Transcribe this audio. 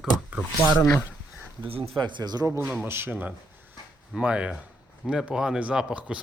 Пропарено, дезінфекція зроблена, машина має непоганий запах.